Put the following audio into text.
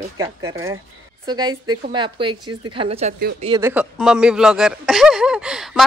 क्या कर रहे हैं। सो गाइस देखो, मैं आपको एक चीज़ दिखाना चाहती हूँ। ये देखो मम्मी व्लॉगर।